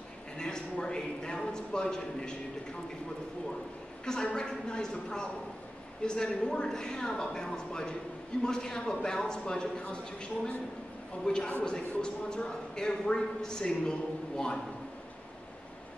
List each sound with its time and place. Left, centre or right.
0.4 s a man's voice: centre
4.0 s a woman's voice: centre
11.2 s a man's voice: left